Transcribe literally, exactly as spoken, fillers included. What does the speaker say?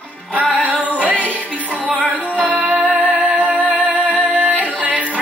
I'll wake before the light.